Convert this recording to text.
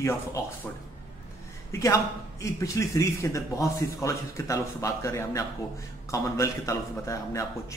Of Oxford. देखिए, हम एक पिछली सीरीज के अंदर बहुत सी स्कॉलरशिप के ताल्लुक से बात कर रहे हैं। हमने आपको कॉमनवेल्थ के ताल्लुक से बताया, हमने आपको।